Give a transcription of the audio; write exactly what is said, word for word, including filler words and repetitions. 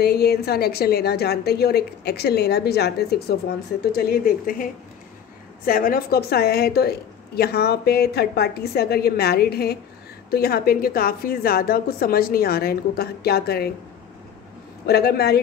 ये इंसान एक्शन लेना जानता है और एक एक्शन लेना भी जानते हैं six of wands से। तो चलिए देखते हैं, seven of cups आया है, तो यहाँ पे थर्ड पार्टी से अगर ये मैरिड हैं तो यहाँ पे इनके काफ़ी ज़्यादा कुछ समझ नहीं आ रहा है इनको कहाँ क्या करें। और अगर मैरिड।